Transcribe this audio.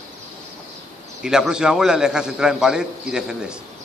Y la próxima bola la dejás entrar en pared y defendés.